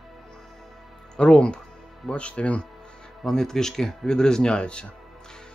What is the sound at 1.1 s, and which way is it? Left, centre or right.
Speech, centre.